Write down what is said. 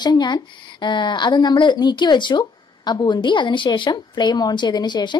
ഞാൻ അത് നമ്മൾ നീക്കി വെച്ചു ആ ബൂന്തി. അതിനുശേഷം ഫ്ലെയിം ഓൺ ചെയ്തതിന് ശേഷം.